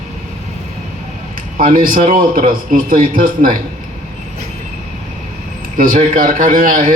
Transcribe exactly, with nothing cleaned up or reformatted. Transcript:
आणि सर्वत्रच, नुसतं इथंच नाही, जसे कारखाने आहेत.